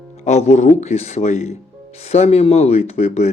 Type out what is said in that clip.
А в руки свої самі молитви беріть.